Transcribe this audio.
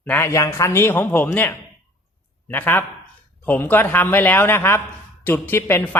นะอย่างคันนี้ของผมเนี่ย นะครับ ผมก็ทำไว้แล้วนะครับ จุดที่เป็นไฟ